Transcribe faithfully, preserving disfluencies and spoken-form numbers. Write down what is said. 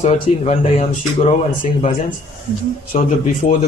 thirteen, Vandeham Sri Guru and sing bhajans. So the before the